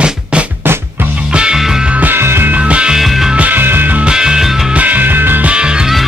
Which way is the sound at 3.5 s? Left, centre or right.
Right.